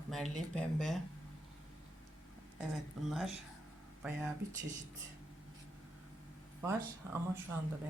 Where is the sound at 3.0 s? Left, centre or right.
Centre.